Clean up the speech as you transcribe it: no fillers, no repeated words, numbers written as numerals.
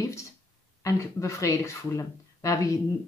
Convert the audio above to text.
En bevredigd voelen. We hebben